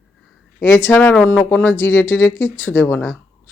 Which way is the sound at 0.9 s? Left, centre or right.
Centre.